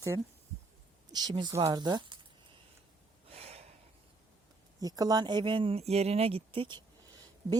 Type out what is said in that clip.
İşimiz vardı. Yıkılan evin yerine gittik.